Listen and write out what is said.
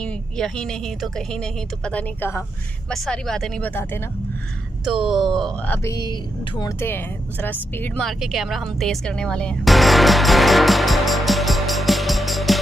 यहीं नहीं तो कहीं नहीं तो पता नहीं कहाँ, बस सारी बातें नहीं बताते ना। तो अभी ढूंढते हैं, ज़रा स्पीड मार के कैमरा हम तेज़ करने वाले हैं।